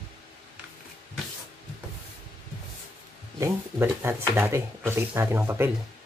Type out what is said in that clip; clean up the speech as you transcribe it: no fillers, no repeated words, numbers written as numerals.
Then, ibalik natin sa dati. Rotate natin ang papel.